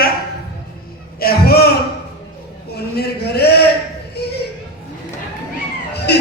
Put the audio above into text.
এখন অন্যের ঘরে।